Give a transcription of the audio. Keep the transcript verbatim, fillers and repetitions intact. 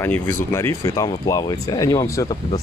Они везут на риф, и там вы плаваете. И они вам все это предоставят.